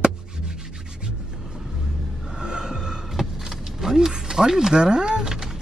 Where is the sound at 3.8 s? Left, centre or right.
Centre.